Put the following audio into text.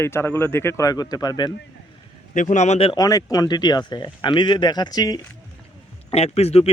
এই চারাগুলো দেখে ক্রয় করতে পারবেন। দেখুন, আমাদের অনেক কোয়ান্টিটি আছে। আমি যে দেখাচ্ছি এক পিস দু পিস।